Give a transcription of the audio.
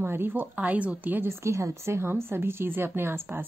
हमारी वो आईज होती है जिसकी हेल्प से हम सभी चीज़ें अपने आसपास।